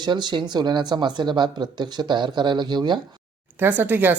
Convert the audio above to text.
Special शेंग सोलण्याचा मसाले भात प्रत्यक्ष तयार करायला घेऊया. त्यासाठी गॅस.